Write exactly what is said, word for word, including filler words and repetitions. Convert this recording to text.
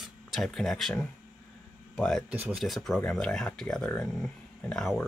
type connection. But this was just a program that I hacked together in an hour.